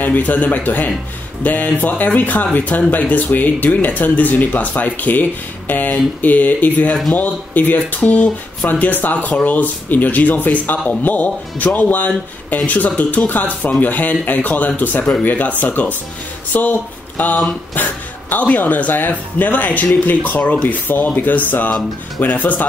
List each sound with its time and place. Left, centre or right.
0.0 s speech: left